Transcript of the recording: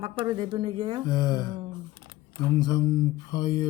막바로 내보내기예요? 네. 영상 파일.